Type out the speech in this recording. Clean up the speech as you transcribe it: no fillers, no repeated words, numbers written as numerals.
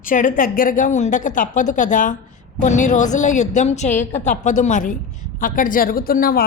చెడు దగ్గరగా ఉండక తప్పదు కదా. కొన్ని రోజుల యుద్ధం చేయక తప్పదు మరి. అక్కడ జరుగుతున్న.